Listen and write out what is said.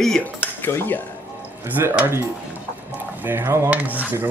Korea. Is it already? Man, how long has this been